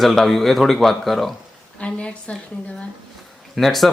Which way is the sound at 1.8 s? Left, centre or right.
Centre.